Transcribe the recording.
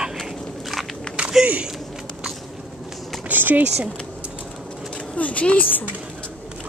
It's Jason. Who's Jason?